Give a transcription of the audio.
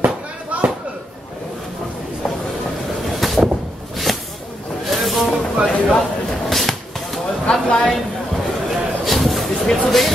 Dranbleiben. Es geht zu wenig.